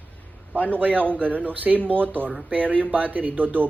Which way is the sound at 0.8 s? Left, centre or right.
Right.